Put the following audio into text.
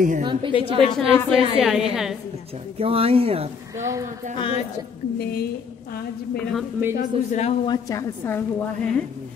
पेचिनाखरे से आए हैं। अच्छा, क्यों आई हैं आप? आज नहीं, आज मेरा का गुजरा हुआ 4 साल हुआ है।